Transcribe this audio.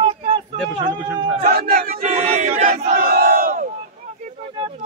जनक जी कैसा हो?